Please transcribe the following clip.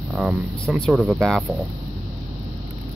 Some sort of a baffle.